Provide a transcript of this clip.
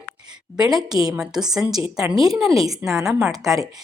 ಬೆಳಗ್ಗೆ ಮತ್ತು ಸಂಜೆ ತಣ್ಣೀರಿನಲ್ಲಿ ಸ್ನಾನ ಮಾಡ್ತಾರೆ.